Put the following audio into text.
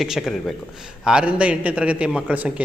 ಶಿಕ್ಷಕರಿರಬೇಕು. 6ರಿಂದ 8ನೇ ತರಗತಿಯ ಮಕ್ಕಳ ಸಂಖ್ಯೆ.